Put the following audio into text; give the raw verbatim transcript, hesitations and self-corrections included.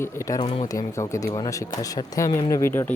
এটার অনুমতি আমি কাউকে দিব না শিক্ষার স্বার্থে। আমি এমনি ভিডিওটা।